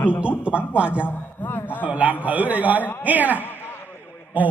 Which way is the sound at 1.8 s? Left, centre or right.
Right.